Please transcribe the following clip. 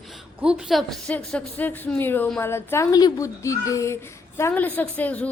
खूप सक्सेस मिळो, मला चांगली बुद्धी दे, चांगले सक्सेस.